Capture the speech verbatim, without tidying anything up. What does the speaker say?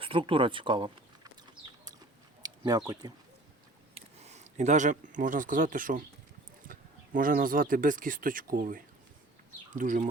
Структура цікава. М'якоті. І навіть можна сказати, що можна назвати безкісточковий. Дуже.